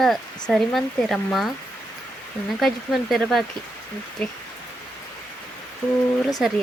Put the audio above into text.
ಸರಿ ಮಂತೆರಮ್ಮ. ನನ ಕಜಿಪು ಮನ್ಪೆರೆ ಬಾಕಿ. ಪೂರ ಸರಿ.